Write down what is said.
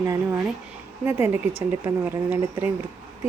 ഞാനുമാണ്. ഇന്നത്തെ എന്റെ kitchen tip എന്ന് പറയുന്നത് ഇത്രയും വൃത്തി.